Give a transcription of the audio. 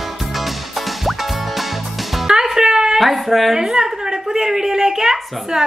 Hi friends, എല്ലാവർക്കും നമ്മുടെ പുതിയൊരു വീഡിയോയിലേക്ക് സ്വാഗതം.